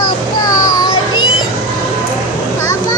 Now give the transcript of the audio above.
Papa.